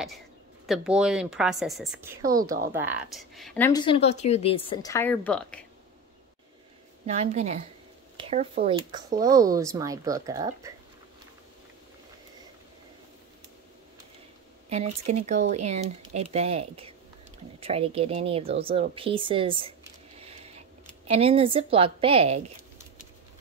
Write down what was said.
The boiling process has killed all that. And I'm just going to go through this entire book. Now I'm going to carefully close my book up, and it's going to go in a bag. I'm going to try to get any of those little pieces. And in the Ziploc bag,